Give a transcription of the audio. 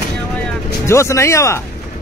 जोश नहीं आवा।